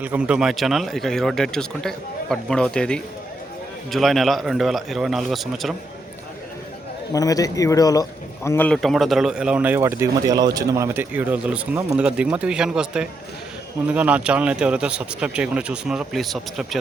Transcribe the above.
Welcome to my channel. ఇక ఈరోజు date చూసుకుంటే 13వ తేదీ జూలై నెల 2024 సంవత్సరం. మనమైతే ఈ వీడియోలో అంగళ్ళు టొమాటో ధరలు ఎలా ఉన్నాయో, వాటి దిగుమతి ఎలా వచ్చిందో మనమైతే ఈ వీడియోలో తెలుసుకుందాం. ముందుగా దిగుమతి విషయానికి వస్తే, ముందుగా నా ఛానల్ అయితే ఎవరైతే సబ్స్క్రైబ్ చేయకుండా చూస్తున్నారో ప్లీజ్ సబ్స్క్రైబ్.